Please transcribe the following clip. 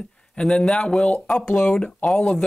And then that will upload all of